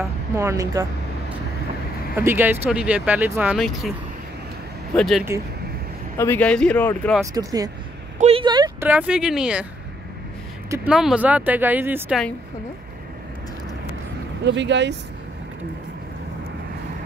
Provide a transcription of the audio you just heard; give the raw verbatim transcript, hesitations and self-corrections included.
Morning का। अभी guys थोड़ी देर पहले अज़ान हुई थी फजर की। अभी गाइस ये रोड क्रॉस करते हैं, कोई गाइस ट्रैफिक ही नहीं है। कितना मज़ा आता है गाइस इस टाइम, है ना। अभी गाइस।